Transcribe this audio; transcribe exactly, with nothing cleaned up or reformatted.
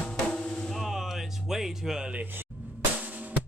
Oh, it's way too early.